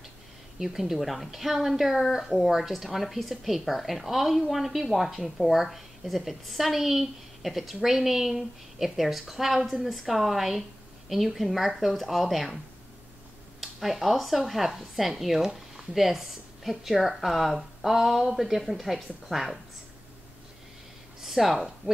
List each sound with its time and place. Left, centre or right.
0.6 s a woman's voice: centre
13.6 s a woman's voice: centre
21.2 s speech: centre